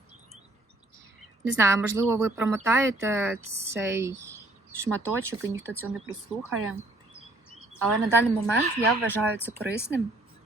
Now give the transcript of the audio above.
Не знаю, можливо, ви промотаєте цей шматочок і ніхто цього не прослухає. Але на даний момент я вважаю це корисним.